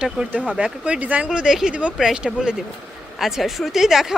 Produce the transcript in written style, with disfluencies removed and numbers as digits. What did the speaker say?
করতে হবে। এক এক করে ডিজাইনগুলো দেখিয়ে দিব, প্রাইসটা বলে দিব। আচ্ছা, শুরুতেই দেখা।